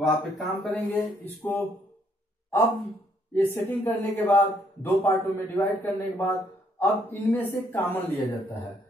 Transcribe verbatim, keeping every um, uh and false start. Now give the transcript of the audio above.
तो आप एक काम करेंगे इसको, अब ये सेटिंग करने के बाद दो पार्टों में डिवाइड करने के बाद अब इनमें से कॉमन लिया जाता है।